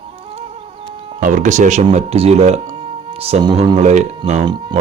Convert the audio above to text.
അവർക്ക് ശേഷം മറ്റു ചില സമൂഹങ്ങളെ നാം